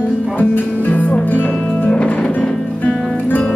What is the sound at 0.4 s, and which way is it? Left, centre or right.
Music, left.